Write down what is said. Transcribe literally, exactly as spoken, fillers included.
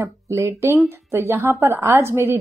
Plating. तो यहाँ पर आज मेरी।